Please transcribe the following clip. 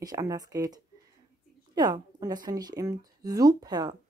Nicht anders geht. Ja, und das finde ich eben super.